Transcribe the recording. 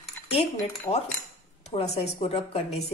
1 minute और थोड़ा सा इसको रब करने से।